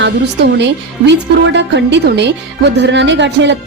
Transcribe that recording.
नादुरुस्त होणे, वीज पुरवठा खंडित होणे व धरणाने गाठलेला.